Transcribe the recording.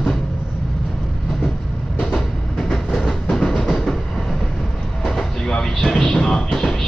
次は道三島、道三島。